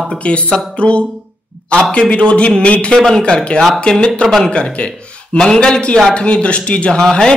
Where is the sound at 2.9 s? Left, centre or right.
Centre.